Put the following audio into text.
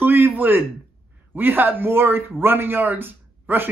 Cleveland. We had more running yards, rushing.